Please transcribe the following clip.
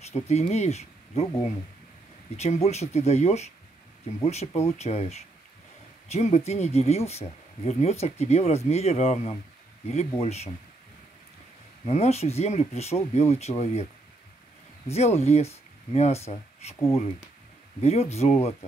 Что ты имеешь, другому. И чем больше ты даешь, тем больше получаешь. Чем бы ты ни делился, вернется к тебе в размере равном или большем. На нашу землю пришел белый человек. Взял лес, мясо, шкуры, берет золото.